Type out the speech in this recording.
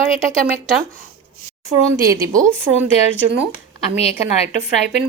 আর এটাকে আমি একটা ফোড়ন দিয়ে দিব। ফোড়ন দেওয়ার জন্য আমি এখানে আরেকটা ফ্রাই প্যান।